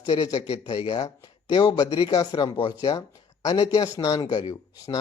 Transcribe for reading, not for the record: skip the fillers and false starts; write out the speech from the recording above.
આશ્ચર્યચકિત થઈ ગયા. તેઓ બદ્રિકાશ્રમ પહોંચ્યા અને ત્યાં સ્નાન કર્યું. સ્નાન.